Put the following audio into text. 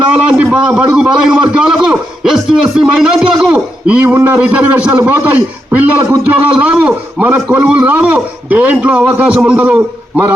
అలాంటి బడుగు బలహీన వర్గాలకు, ఎస్టీ ఎస్సీ మైనార్టీలకు ఈ ఉన్న రిజర్వేషన్లు పోతాయి, పిల్లలకు ఉద్యోగాలు రావు, మన కొలువులు రావు, దేంట్లో అవకాశం ఉండదు. మరి.